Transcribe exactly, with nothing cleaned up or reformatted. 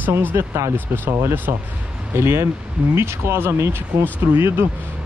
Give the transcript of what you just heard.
São os detalhes, pessoal, olha só. Ele é meticulosamente construído.